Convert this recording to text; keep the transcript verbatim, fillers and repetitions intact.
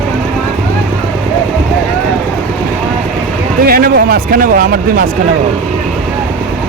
তুমি এনে বহ, মাঝখানে বহ, আমার দুই মাঝখানে বহ।